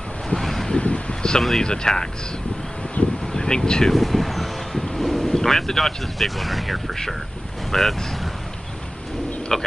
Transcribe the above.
Some of these attacks. I think two. I'm gonna have to dodge this big one right here for sure. But that's... Okay.